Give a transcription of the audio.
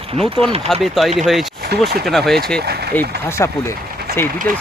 নূতনভাবে তৈরি হয়েছে, শুভ সূচনা হয়েছে এই ভাষা পুলের। সেই ডিটেলস।